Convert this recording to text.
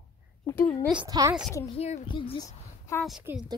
I'm doing this task in here because this task is the